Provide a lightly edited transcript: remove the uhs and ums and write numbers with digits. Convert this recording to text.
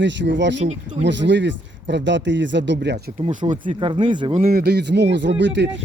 Знищили вашу Мені ніхто не можливість продати її за добряче, тому що оці карнизи, вони не дають змогу зробити.